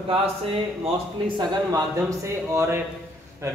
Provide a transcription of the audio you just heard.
प्रकाश से मोस्टली सघन माध्यम से और।